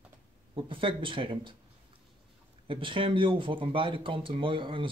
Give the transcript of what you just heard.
Wordt perfect beschermd. Het beschermdeel valt aan beide kanten mooi aan.